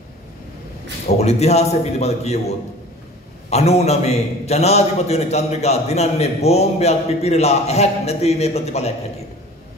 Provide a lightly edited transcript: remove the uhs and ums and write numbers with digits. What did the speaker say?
ඔයගොල්ලෝ ඉතිහාසය පිළිබඳ කියවුවොත් 99 ජනාධිපති වෙන චන්ද්‍රිකා දිනන්නේ බෝම්බයක් පිපිරලා ඇහැක් නැතිවීමේ ප්‍රතිඵලයක් හැටියට.